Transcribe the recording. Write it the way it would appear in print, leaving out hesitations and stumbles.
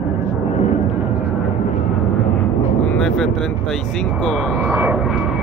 Un F-35.